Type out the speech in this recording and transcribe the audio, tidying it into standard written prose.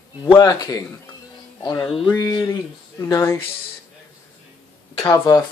Working on a really nice cover.